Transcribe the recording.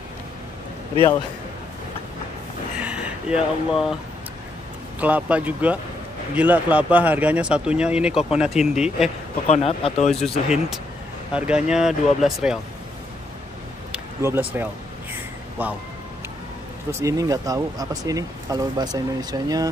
Real. Ya Allah. Kelapa juga. Gila, kelapa harganya satunya ini coconut Hindi, coconut atau juzul Hind. Harganya 12 real. 12 real. Wow. Terus ini nggak tahu apa sih ini kalau bahasa Indonesianya.